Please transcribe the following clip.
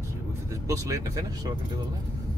Wait for this bus lane to finish so I can do a left.